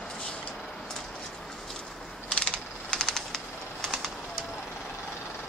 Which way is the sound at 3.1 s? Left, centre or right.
Centre.